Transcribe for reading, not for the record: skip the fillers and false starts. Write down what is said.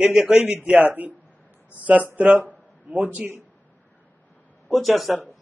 કેમ કે કઈ વિદ્યા હતી? શસ્ત્ર, મોચી, કુછ અસર.